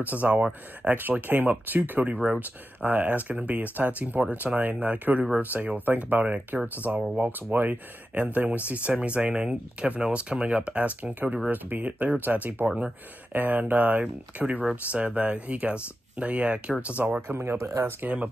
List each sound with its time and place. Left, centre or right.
0.1 s speech: right
2.1 s speech: centre
2.8 s speech: right
17.3 s speech: right
17.6 s speech: right
18.0 s speech: right